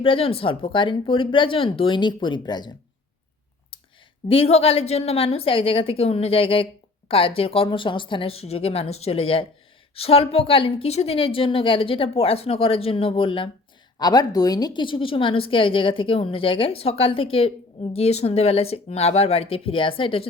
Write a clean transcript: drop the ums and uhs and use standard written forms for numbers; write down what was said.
পরিব্রাজন, স্বল্পকালীন পরিব্রাজন, দৈনিক পরিব্রাজন। দীর্ঘকালের জন্য মানুষ এক জায়গা থেকে অন্য জায়গায় কাজের কর্মসংস্থানের সুযোগে মানুষ চলে যায়। স্বল্পকালীন কিছুদিনের জন্য গেল, যেটা পড়াশোনা করার জন্য বললাম। আবার দৈনিক কিছু কিছু মানুষকে এক জায়গা থেকে অন্য জায়গায় সকাল থেকে গিয়ে সন্ধেবেলা আবার বাড়িতে ফিরে আসা, এটা হচ্ছে।